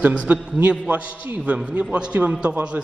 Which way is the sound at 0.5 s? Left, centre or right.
Right.